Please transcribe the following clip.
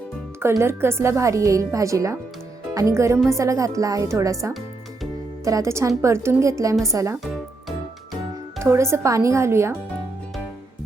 Colour कसला भारी येईल भाजीला. आणि गरम मसाला घातला आहे थोडासा. तर आता छान परतून घेतला आहे मसाला. थोडंसं पाणी घालूया.